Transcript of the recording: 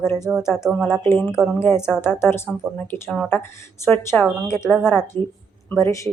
वगैरे जो होता तो मला क्लीन करून घ्यायचा होता. तर संपूर्ण किचन ओटा स्वच्छ आवरून घेतलं. घरातली बरीचशी.